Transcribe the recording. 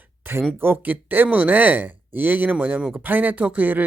된 거기 때문에 이 얘기는 뭐냐면 그 파이 네트워크를